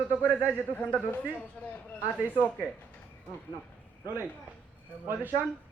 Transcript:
তো করে যাই, যেহেতু ফোনটা ধরছি। আচ্ছা, it's okay. No, rolling, position.